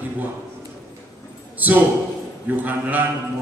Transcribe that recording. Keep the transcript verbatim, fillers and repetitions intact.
So you can learn more.